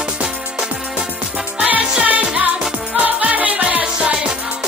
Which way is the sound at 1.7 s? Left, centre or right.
Right.